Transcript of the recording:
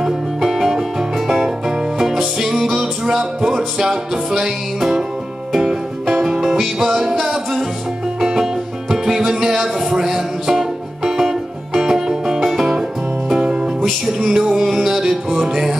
A single drop puts out the flame. We were lovers, but we were never friends. We should have known that it would end.